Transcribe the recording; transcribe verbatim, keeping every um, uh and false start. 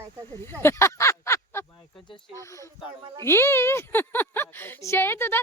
बायकांच्या शेळी दूध काढायचं. ई! शेळी दुधात.